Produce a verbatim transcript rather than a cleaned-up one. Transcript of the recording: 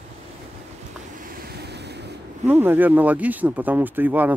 Ну, наверное, логично, потому что Иванов.